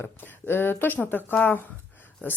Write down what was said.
Точно така.